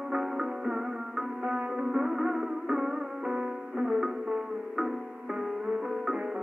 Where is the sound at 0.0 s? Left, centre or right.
Centre.